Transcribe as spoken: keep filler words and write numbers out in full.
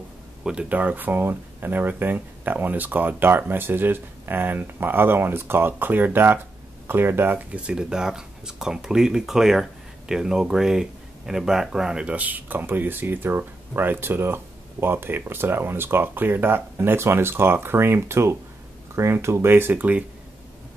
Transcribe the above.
With the dark phone and everything. That one is called Dark Messages, and my other one is called Clear Dock. Clear Dock, you can see the dock is completely clear. There's no gray in the background. It just completely see through right to the wallpaper. So that one is called Clear Dock. The next one is called Cream two. Cream two basically